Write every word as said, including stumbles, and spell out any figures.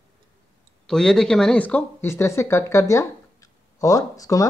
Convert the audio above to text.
तो ये देखिए मैंने इसको इस तरह से कट कर दिया और इसको मैं।